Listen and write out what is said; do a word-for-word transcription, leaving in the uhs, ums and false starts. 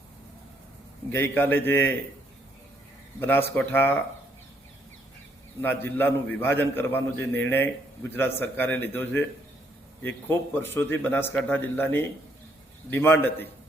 ગઈકાલે જે બનાસકાંઠાના જિલ્લાનું વિભાજન કરવાનો જે નિર્ણય ગુજરાત સરકારે લીધો છે, એ ખૂબ વર્ષોથી બનાસકાંઠા જિલ્લાની ડિમાન્ડ હતી.